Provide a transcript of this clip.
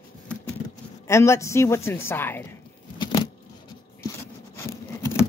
And let's see what's inside.